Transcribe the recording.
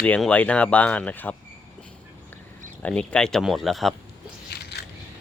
เลี้ยงไว้หน้าบ้านนะครับ อันนี้ใกล้จะหมดแล้วครับ